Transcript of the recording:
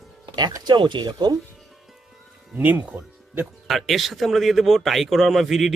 1 চামচ এইরকম নিমখোল। দেখুন, আর এর সাথে আমরা দিয়ে দেবো টাইকোডার্মা ভিরিডি।